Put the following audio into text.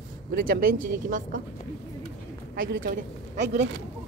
グレちゃんベンチに行きますか。はい、グレちゃんおいで。はい、グレ。